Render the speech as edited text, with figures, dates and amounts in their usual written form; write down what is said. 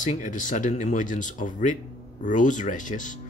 At the sudden emergence of red rose rashes.